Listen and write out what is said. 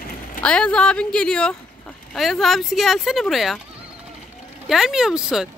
Ayaz abin geliyor. Ayaz abisi gelsene buraya. Gelmiyor musun?